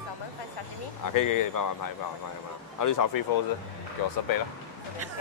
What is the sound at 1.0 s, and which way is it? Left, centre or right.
Speech, left.